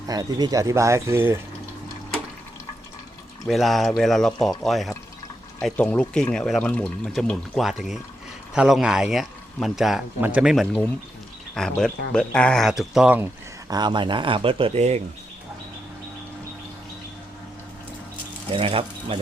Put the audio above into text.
ที่พี่จะอธิบายก็คือ เวลาเราปอกอ้อยครับ ไอ้ตรงลูกกลิ้งอ่ะเวลามันหมุนมันจะหมุนกวาดอย่างนี้ ถ้าเราหงายอย่างเงี้ยมันจะไม่เหมือนงุ้ม เบิร์ดเบิร์ดถูกต้องเอาใหม่นะเบิร์ดเปิดเอง เห็นไหมครับมัน